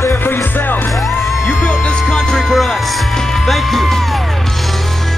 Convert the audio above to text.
There for yourselves. You built this country for us. Thank you.